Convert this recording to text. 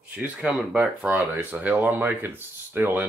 She's coming back Friday, so hell, I may could still end